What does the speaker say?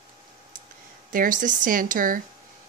There's the center.